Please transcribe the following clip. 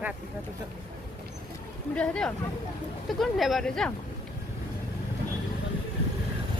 मिठो छ त्यो। त्यो कुन फ्लेभर रहेछ?